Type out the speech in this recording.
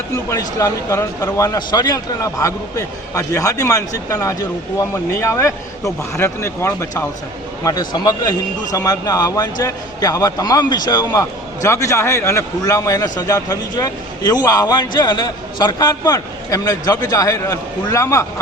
ભારતનું પણ ઇસ્લામીકરણ કરવાના ષડયંત્રના ભાગરૂપે આ જેહાદી માનસિકતાને આજે રોકવામાં નહીં આવે તો ભારતને કોણ બચાવશે? માટે સમગ્ર હિન્દુ સમાજના આહવાન છે કે આવા તમામ વિષયોમાં જગ જાહેર અને ખુલ્લામાં એને સજા થવી જોઈએ એવું આહવાન છે અને સરકાર પણ એમને જગ જાહેર અને ખુલ્લામાં.